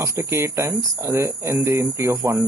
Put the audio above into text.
After K times അത് എന്ത് ചെയ്യും? T of one.